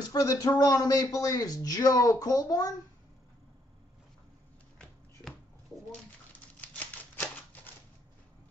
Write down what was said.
For the Toronto Maple Leafs, Joe Colborne. Joe Colborne.